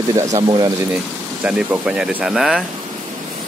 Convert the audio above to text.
Tidak sambung dengan sini. Candi Bokonya di sana.